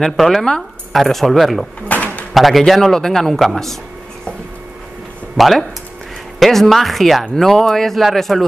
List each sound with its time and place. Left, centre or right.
0.0 s speech: centre
1.9 s bird: left
2.3 s a man's voice: centre
5.4 s speech: centre